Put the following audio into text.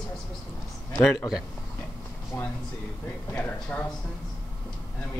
There, okay. Okay. 1, 2, 3. We got our Charlestons, and then we